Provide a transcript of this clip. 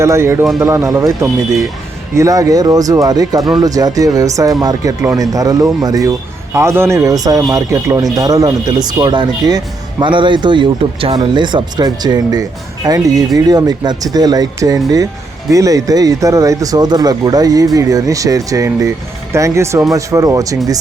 749. ఇలాగే రోజువారీ కర్నూలు జాతీయ వ్యవసాయ మార్కెట్లోని ధరలు మరియు ఆదోని వ్యవసాయ మార్కెట్లోని ధరలను తెలుసుకోవడానికి మన రైతు యూట్యూబ్ ఛానల్ని సబ్స్క్రైబ్ చేయండి. అండ్ ఈ వీడియో మీకు నచ్చితే లైక్ చేయండి. వీలైతే ఇతర రైతు సోదరులకు కూడా ఈ వీడియోని షేర్ చేయండి. Thank you so much for watching this.